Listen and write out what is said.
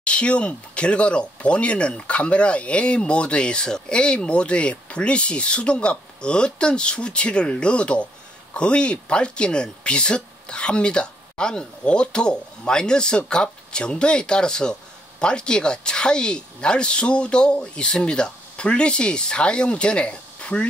시험 결과로 본인은 카메라 A 모드에서 A 모드의 플래시 수동값 어떤 수치를 넣어도 거의 밝기는 비슷합니다. 단 오토 마이너스 값 정도에 따라서 밝기가 차이 날 수도 있습니다. 플래시 사용 전에.